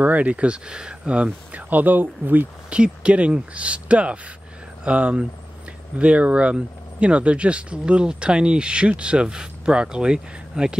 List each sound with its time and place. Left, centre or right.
0.0 s speech: right
1.7 s speech: right
2.7 s speech: right